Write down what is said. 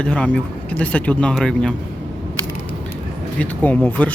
Грамів, 51 гривня. Від Комо.